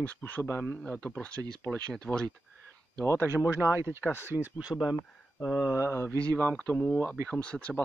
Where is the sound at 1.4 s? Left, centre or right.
Right.